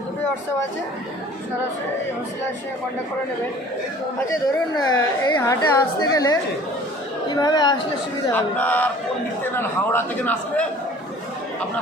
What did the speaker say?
দুটোই হোয়াটসঅ্যাপ আছে, সরাসরি হোস্টেলের সঙ্গে কন্ট্যাক্ট করে নেবেন। আচ্ছা, ধরুন এই হাটে আসতে গেলে কীভাবে আসলে সুবিধা হবে? আপনার কোন দিক থেকে? হাওড়া থেকে আসলে আপনার।